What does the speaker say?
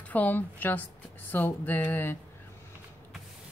Foam, just so the